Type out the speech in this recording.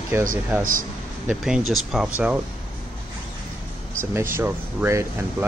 Because it has the paint just pops out. It's a mixture of red and black.